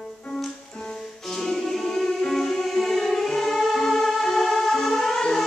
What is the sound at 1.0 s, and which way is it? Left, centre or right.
Music, centre.